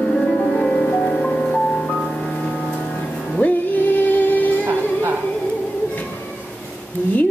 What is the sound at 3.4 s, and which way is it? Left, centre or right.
Music, left.